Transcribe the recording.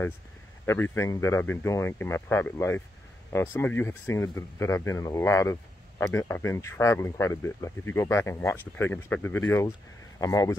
Everything that I've been doing in my private life. Some of you have seen that I've been in a lot of, I've been traveling quite a bit. Like if you go back and watch the Pagan Perspective videos, I'm always